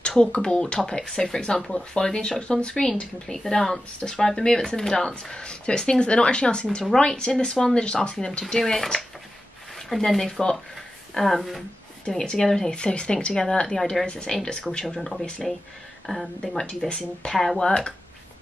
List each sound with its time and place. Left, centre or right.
0.2 s speech: left
3.3 s speech: centre
12.3 s speech: centre
12.7 s speech: left
14.0 s speech: left
15.0 s speech: centre
16.1 s speech: left
17.3 s speech: centre
17.6 s speech: centre